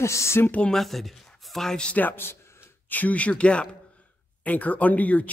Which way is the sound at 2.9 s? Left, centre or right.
Left.